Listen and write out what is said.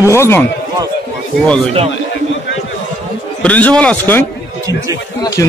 Bo'g'ozmi? Bo'g'oz ekan. Birinchi bolasi qo'ying. Ikkinchi.